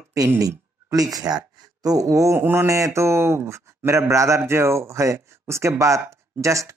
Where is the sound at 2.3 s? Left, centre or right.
Right.